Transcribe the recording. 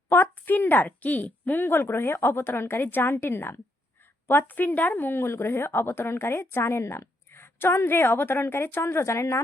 Pathfinder কি মঙ্গল গ্রহে অবতরণকারী যানটির নাম। পাথফাইন্ডার মঙ্গল গ্রহে অবতরণকারী যানের নাম। চন্দ্রে অবতরণকারী চন্দ্রযানের নাম।